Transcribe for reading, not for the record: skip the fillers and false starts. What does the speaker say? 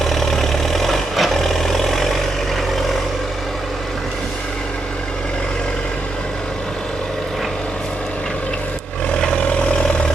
(no speech)